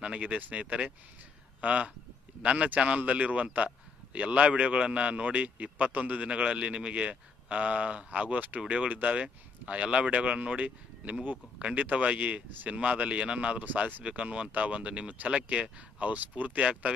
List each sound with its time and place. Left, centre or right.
0.0 s speech: right
9.0 s speech: right
16.1 s speech: right